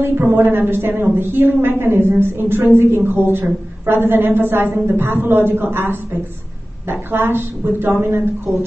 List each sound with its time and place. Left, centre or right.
0.2 s a woman's voice: right